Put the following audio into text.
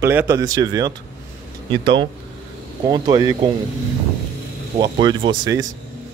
Completa deste evento. Então, conto aí com o apoio de vocês.